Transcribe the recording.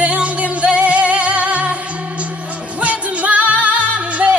Standing there with my